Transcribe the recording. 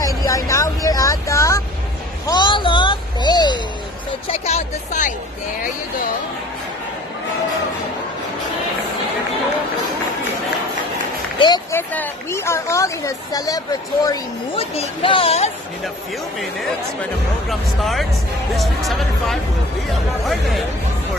And we are now here at the Hall of Fame. So check out the site. There you go. We are all in a celebratory mood because in a few minutes, when the program starts, District 75 will be awarded for